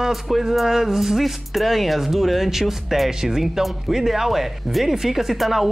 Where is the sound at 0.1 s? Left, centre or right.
Centre.